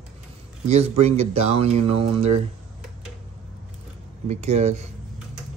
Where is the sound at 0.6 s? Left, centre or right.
Centre.